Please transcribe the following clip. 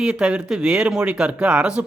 தவிர்த்து வேறு மொழி கற்க அரசு.